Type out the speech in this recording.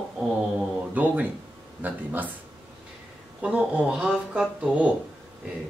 道具になっています。このハーフカットを、